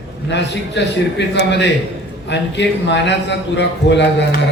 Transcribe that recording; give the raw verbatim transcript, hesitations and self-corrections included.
नाशिकच्या शिरपेचामध्ये आणखी एक मानाचा तुरा खोवला जाणार.